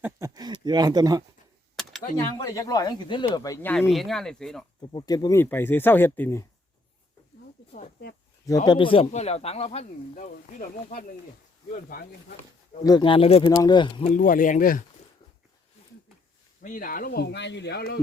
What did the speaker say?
อยู่ว่าตัวเนาะ ก็ยางบ่ได้จักร้อยยังขึ้นเทเลอร์ไปย้ายไปเฮ็ดงานเลยสิเนาะ ตัวโปเก็ตบ่มีไปสิเศร้าเฮ็ดตินี่ เอาไปถอดแป๊บ เดี๋ยวไปเสื่อม เพื่อแล้วถังละพันเราอยู่ดอนม่วงพันหนึ่งดิอยู่ดอนฝางเงินพัน เลิกงานแล้วเด้อพี่น้องเด้อมันรั่วแรงเด้อ ไม่ด่าเราบอกง่ายอยู่แล้วเรา